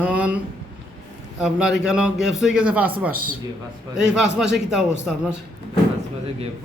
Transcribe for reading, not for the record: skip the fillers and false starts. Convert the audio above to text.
এখন আপনার এখানে গ্যাপস হয়ে গেছে 5 মাস। জি, 5 মাস। এই 5 মাসে কিতা অবস্থা আপনার? 5 মাসে গ্যাপ।